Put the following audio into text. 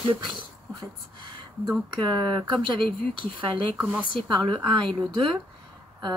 Le prix en fait. Donc comme j'avais vu qu'il fallait commencer par le 1 et le 2,